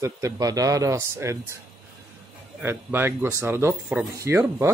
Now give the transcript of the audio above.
That the bananas and mangoes are not from here, but